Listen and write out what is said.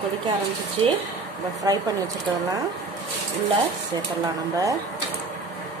கொதிக்க ஆரம்பிச்சிச்சு. நம்ம ஃப்ரை பண்ணி வச்சுருக்கிறதெல்லாம் உள்ளே சேர்த்துடலாம் நம்ம.